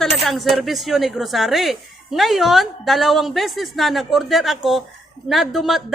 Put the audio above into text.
Talaga ang serbisyo ni Grocery. Ngayon, dalawang beses na nag-order ako na.